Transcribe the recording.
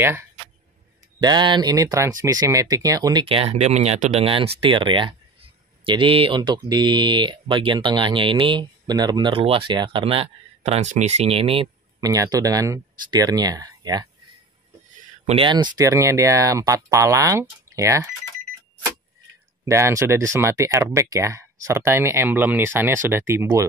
Ya. Dan ini transmisi maticnya unik ya, dia menyatu dengan setir ya. Jadi untuk di bagian tengahnya ini benar-benar luas ya, karena transmisinya ini menyatu dengan setirnya ya. Kemudian setirnya dia 4 palang ya. Dan sudah disemati airbag ya. Serta ini emblem Nissannya sudah timbul.